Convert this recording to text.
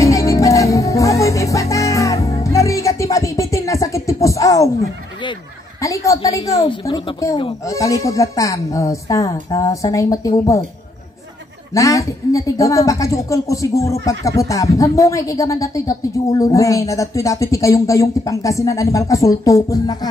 Ay, di pa na. Amoy, may patan. Narigat ti mabibitin, nasakit ti pusaw. Talikod, talikod. Talikod kayo. Oh, talikod latan. Oh, sta, ta sanay met ti ubek. Na? Inya ti gama. Ito baka di ukel ko siguro pagkaputam. Hammo nga ikigaman datoy, datoy di ulo na. Wen, na datoy, datoy ti gayong-gayong ti Pangasinan, animal ka, sultupon na ka.